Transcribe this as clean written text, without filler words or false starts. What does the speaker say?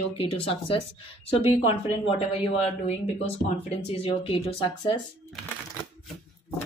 Your key to success. So be confident whatever you are doing, because confidence is your key to success.